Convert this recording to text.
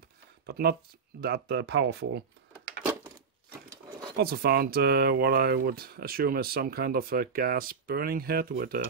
but not that powerful. Also found what I would assume is some kind of a gas burning head with a